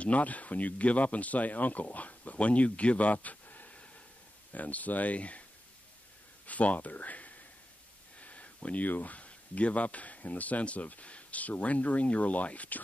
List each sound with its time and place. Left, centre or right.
0.0 s speech: left
6.4 s speech: left